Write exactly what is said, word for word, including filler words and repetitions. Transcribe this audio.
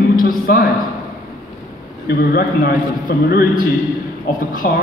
Move to the side, you will recognize the familiarity of the car.